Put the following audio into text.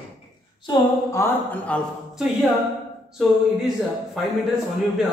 So R and alpha. So here, so it is 5 meters, 150.